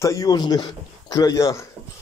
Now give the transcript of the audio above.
таежных краях.